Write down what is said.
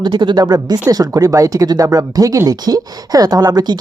শব্দটিকে যদি আমরা বিশ্লেষণ করি বা এটিকে যদি আমরা ভেঙে লিখি, হ্যাঁ, তাহলে আমরা কি কি